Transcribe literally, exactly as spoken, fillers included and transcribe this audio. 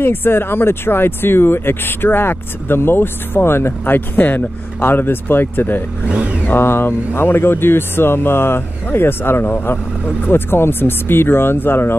Being said, I'm gonna try to extract the most fun I can out of this bike today. Um, I wanna go do some, uh, I guess, I don't know, uh, let's call them some speed runs, I don't know.